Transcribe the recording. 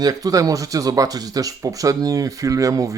Jak tutaj możecie zobaczyć i też w poprzednim filmie mówiłem,